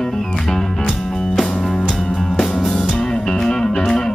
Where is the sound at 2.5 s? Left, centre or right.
Centre.